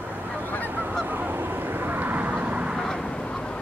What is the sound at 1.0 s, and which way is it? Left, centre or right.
Honk, right.